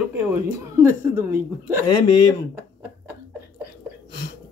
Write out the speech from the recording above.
O que hoje? Nesse domingo. É mesmo.